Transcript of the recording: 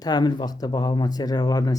Təmir vaxtı bahalı materiallardan.